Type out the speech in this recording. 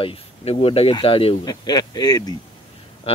Nĩguo ndagĩtarĩ auga. Ĩni.